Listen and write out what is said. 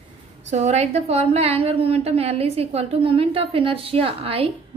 So write the formula. Angular momentum L is equal to moment of inertia I.